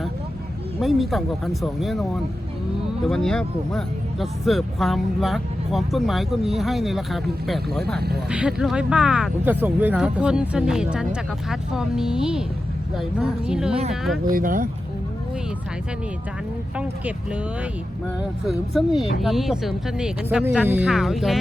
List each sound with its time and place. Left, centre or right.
0.8 s speech: centre
7.9 s speech: right
8.3 s speech: centre
14.3 s speech: right
16.7 s speech: centre